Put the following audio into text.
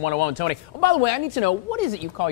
101 Tony. Oh, by the way, I need to know, what is it you call